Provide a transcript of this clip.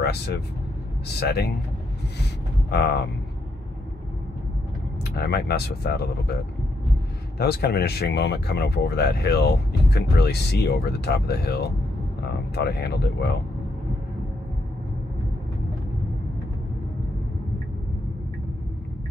Aggressive setting. And I might mess with that a little bit. That was kind of an interesting moment coming up over that hill. You couldn't really see over the top of the hill. Thought I handled it well.